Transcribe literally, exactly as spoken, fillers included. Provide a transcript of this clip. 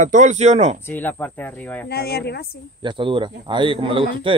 Atol, ¿sí o no? Sí, la parte de arriba ya está dura. La de arriba sí. Ya está dura. Ahí, como le gusta a usted.